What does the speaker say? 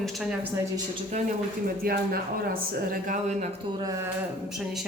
Pomieszczeniach znajdzie się czytelnia multimedialna oraz regały, na które przeniesiemy.